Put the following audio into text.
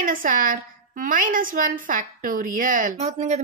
Minus r minus 1 factorial అవుతుంది కదా.